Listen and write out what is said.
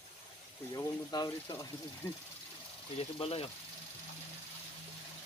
Kuyawang kong tao dito. Kaya sa balay oh.